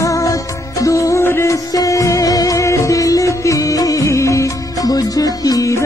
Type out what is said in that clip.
दूर से दिल की बुझती।